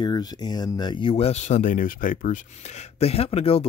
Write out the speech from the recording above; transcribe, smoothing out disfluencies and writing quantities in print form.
In U.S. Sunday newspapers. They happen to go the